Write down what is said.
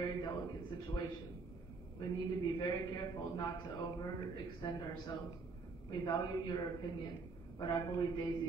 Very delicate situation. We need to be very careful not to overextend ourselves. We value your opinion, but I believe Daisy.